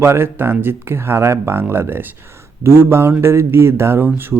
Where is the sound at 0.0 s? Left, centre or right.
Right.